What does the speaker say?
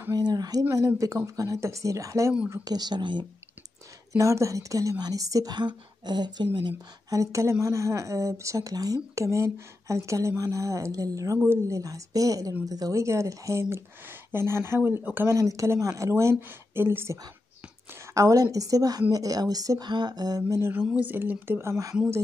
الرحمن الرحيم. أهلا بكم في قناة تفسير الأحلام والرقية الشرعية. النهاردة هنتكلم عن السبحة في المنام، هنتكلم عنها بشكل عام، كمان هنتكلم عنها للرجل، للعزباء، للمتزوجة، للحامل، يعني هنحاول، وكمان هنتكلم عن ألوان السبحة. أولا السبحة من الرموز اللي بتبقى محمودة.